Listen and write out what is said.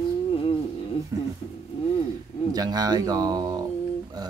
អញ្ចឹងហើយក៏។